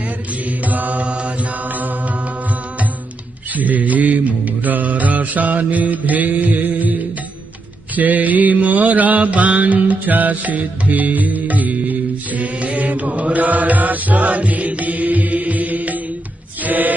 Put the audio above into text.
জীবন। সেই মোর রসনিধি, সেই মোর বাঞ্ছা সিদ্ধি, সে মোর রসনিধি।